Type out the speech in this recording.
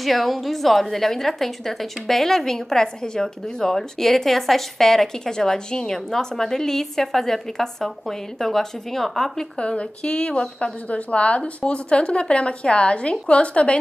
Região dos olhos. Ele é um hidratante bem levinho pra essa região aqui dos olhos. E ele tem essa esfera aqui que é geladinha. Nossa, é uma delícia fazer a aplicação com ele. Então eu gosto de vir, ó, aplicando aqui, vou aplicar dos dois lados. Uso tanto na pré-maquiagem quanto também